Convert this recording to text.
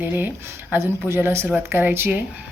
आहे. अजून पूजेला सुरुवात करायची आहे.